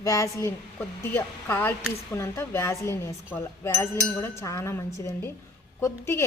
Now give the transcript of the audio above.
Vaseline కొద్దిగా call tea spoon అంతా Vaseline వేసుకోవాలి. వ్యాజ్లిన్ కూడా చాలా మంచిదండి. కొద్దిగా.